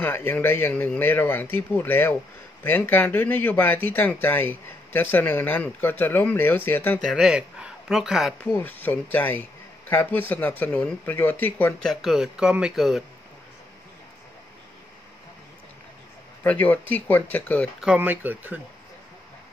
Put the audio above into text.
หะอย่างใดอย่างหนึ่งในระหว่างที่พูดแล้ว แผนการหรือนโยบายที่ตั้งใจจะเสนอนั้นก็จะล้มเหลวเสียตั้งแต่แรก เพราะขาดผู้สนใจ ขาดผู้สนับสนุน ประโยชน์ที่ควรจะเกิดก็ไม่เกิด ประโยชน์ที่ควรจะเกิดก็ไม่เกิดขึ้น